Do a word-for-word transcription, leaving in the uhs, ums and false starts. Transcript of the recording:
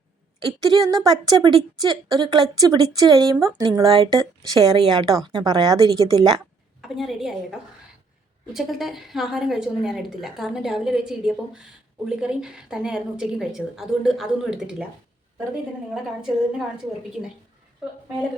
ഇത്തിരി ഒന്ന് പച്ച പിടിച്ച് ഒരു ക്ലച്ച് പിടിച്ച് കഴിയുമ്പം നിങ്ങളുമായിട്ട് ഷെയർ ചെയ്യാം കേട്ടോ, ഞാൻ പറയാതിരിക്കത്തില്ല. അപ്പം ഞാൻ റെഡിയായി കേട്ടോ. ഉച്ചക്കലത്തെ ആഹാരം കഴിച്ചൊന്നും ഞാൻ എടുത്തില്ല. കാരണം രാവിലെ കഴിച്ച ഇടിയപ്പം ഉള്ളിക്കറിയും തന്നെയായിരുന്നു ഉച്ചയ്ക്കും കഴിച്ചത്. അതുകൊണ്ട് അതൊന്നും എടുത്തിട്ടില്ല. വെറുതെ തന്നെ നിങ്ങളെ കാണിച്ചത് തന്നെ കാണിച്ച് വെറുപ്പിക്കുന്നേ. മേലെ.